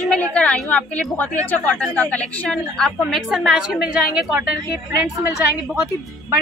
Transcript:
मैं लेकर आई हूँ आपके लिए बहुत ही अच्छा कॉटन का कलेक्शन। आपको mix and match के मिल जाएंगे, कॉटन के प्रिंट्स मिल जाएंगे, बहुत ही।